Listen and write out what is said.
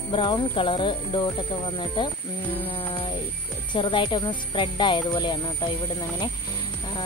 Brown colour ഡോട്ടൊക്കെ വന്നിട്ട് ചെറുതായിട്ടൊന്ന് സ്പ്രെഡായതുപോലെയാണ് കേട്ടോ ഇവിടുന്ന് അങ്ങനെ.